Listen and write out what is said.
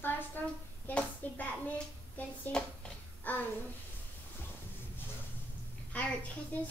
Firestorm, gonna see Batman, gonna see Pirates Kisses.